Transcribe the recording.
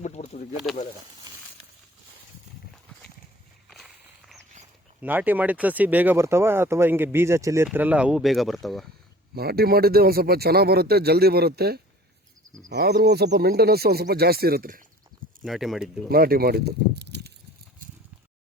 ಬಿಟ್ಬಿಡ್ತೀವಿ ಗೆಡ್ಡೆ ಮೇಲೆ. ನಾಟಿ ಮಾಡಿದ ಸಸಿ ಬೇಗ ಬರ್ತಾವ ಅಥವಾ ಹಿಂಗೆ ಬೀಜ ಚೆಲ್ಲಿರ್ತಾರಲ್ಲ ಅವು ಬೇಗ ಬರ್ತಾವ? ನಾಟಿ ಮಾಡಿದ್ದೆ ಒಂದು ಸ್ವಲ್ಪ ಚೆನ್ನಾಗಿ ಬರುತ್ತೆ, ಜಲ್ದಿ ಬರುತ್ತೆ. ಆದರೂ ಒಂದು ಸ್ವಲ್ಪ ಮೇಂಟೆನೆನ್ಸ್ ಒಂದು ಸ್ವಲ್ಪ ಜಾಸ್ತಿ ಇರುತ್ತೆ ರೀ. ನಾಟಿ ಮಾಡಿದ್ದು. ನಾಟಿ ಮಾಡಿದ್ದು.